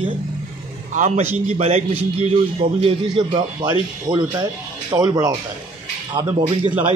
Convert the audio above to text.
है। आम मशीन की, ब्लैक मशीन की जो बॉबिन केस होती है इसके बारीक होल होता है, इसका होल बड़ा होता है। आपने बॉबिन केस लगाई।